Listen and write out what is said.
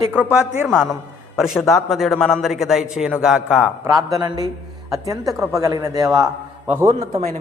కృపా తీర్మానం పరిశుద్ధాత్మదేవుడు మనందరికీ దయచేయునుగాక. ప్రార్థనండి. అత్యంత కృప కలిగిన దేవ, మహోన్నతమైన.